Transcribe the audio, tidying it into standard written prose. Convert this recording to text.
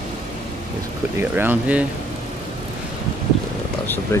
Just quickly get round here. So that's a big